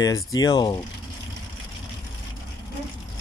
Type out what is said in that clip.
Я сделал.